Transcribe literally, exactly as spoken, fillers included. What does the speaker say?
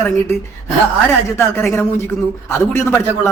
ഇറങ്ങിയിട്ട് ആ രാജ്യത്തെ ആൾക്കാരെ എങ്ങനെ മൂഞ്ചിക്കുന്നു, അതുകൂടി ഒന്ന് പഠിച്ചാൽ കൊള്ളാം.